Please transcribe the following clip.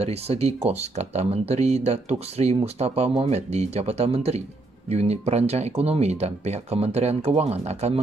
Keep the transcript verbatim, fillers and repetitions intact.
Dari segi kos, kata Menteri Datuk Seri Mustapa Mohamed di Jabatan Menteri. Unit Perancang Ekonomi dan pihak Kementerian Kewangan akan.